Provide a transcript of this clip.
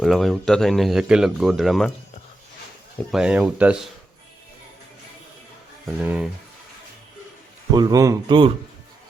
ઓલા ભાઈ ઉતા થઈને હેકેલ જ ગોદડામાં. એક ભાઈ અહીંયા ઉતાસ અને ફૂલ રૂમ ટૂર.